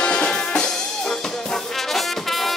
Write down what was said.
(no speech)